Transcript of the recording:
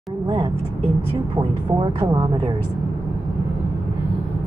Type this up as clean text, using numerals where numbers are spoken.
Left in 2.4 kilometers.